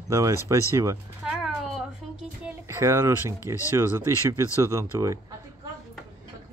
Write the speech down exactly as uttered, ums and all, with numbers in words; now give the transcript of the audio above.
Давай, спасибо. Хорошенький телек. Хорошенький. Все, за тысячу пятьсот он твой.